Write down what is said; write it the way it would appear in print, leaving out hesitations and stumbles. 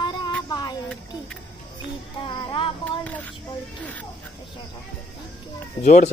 रामायण की, सीता राम और लक्ष्मण की, दशरथ जी के। जोर से।